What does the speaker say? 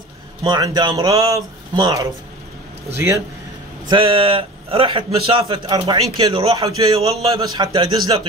ما عنده أمراض، ما اعرف. زين، فرحت مسافة 40 كيلو روحه وجاية والله بس حتى ادز له.